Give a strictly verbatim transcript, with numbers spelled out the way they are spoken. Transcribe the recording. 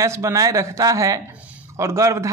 बनाए रखता है और गर्भधारण।